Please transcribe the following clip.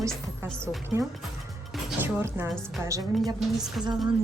Ось така сукня. Чорна з бежевим, я б не сказала.